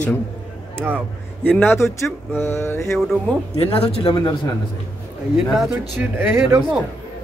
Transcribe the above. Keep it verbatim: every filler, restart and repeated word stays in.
አዎ፣ የእናቶችም ይሄው ደግሞ የእናቶችን ለምን ለብሰን አነሳይ? የእናቶችን ይሄ ደግሞ።